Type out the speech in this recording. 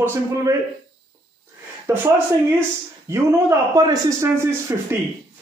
Simple way. The first thing is, you know the upper resistance is 50.